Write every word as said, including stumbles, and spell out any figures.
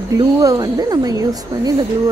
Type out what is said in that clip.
க்ளூவை வந்து நம்ம யூஸ் பண்ணி இந்த க்ளூவை.